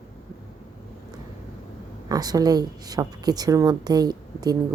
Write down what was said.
আসলেই সব কিছুর মধ্যেই দিনগুলো।